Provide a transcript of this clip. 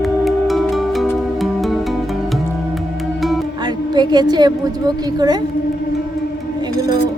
আর পেকেছে বুঝবো কি করে? এগুলো।